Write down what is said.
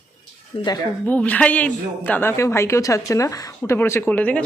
দেখো বুবলাই এই দাদাকে ভাইকেও ছাড়ছে না, উঠে পড়েছে কোলে, দেখেছো?